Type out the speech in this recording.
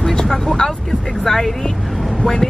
We truck. Who else gets anxiety when